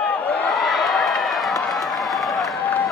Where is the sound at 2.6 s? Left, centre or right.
Left.